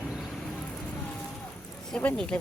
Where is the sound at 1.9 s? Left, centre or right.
Left.